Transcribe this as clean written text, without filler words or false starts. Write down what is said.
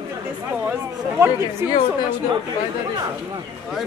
This cause, what keeps you so much motivated?